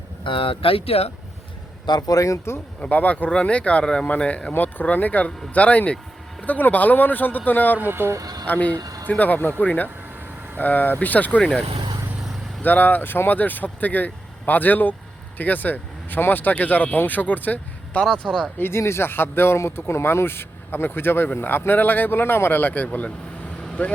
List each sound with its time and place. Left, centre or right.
2.0 s speech: left
2.8 s speech: left
4.5 s speech: left
7.8 s speech: right
8.2 s a sound: right
8.4 s speech: left
8.8 s a sound: right
9.0 s speech: left
12.6 s speech: left
18.0 s speech: centre
18.6 s speech: left